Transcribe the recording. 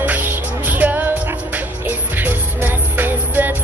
Show. It's Christmas is the